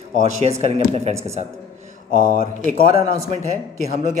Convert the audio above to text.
और शेयर करेंगे अपने फ्रेंड्स के साथ। और एक और अनाउंसमेंट है कि हम लोग।